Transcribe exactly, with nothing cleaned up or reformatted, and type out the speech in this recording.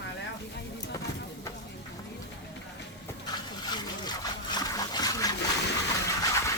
มาแล้ว